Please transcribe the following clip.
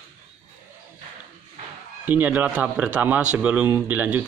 Ini adalah tahap pertama sebelum dilanjutkan.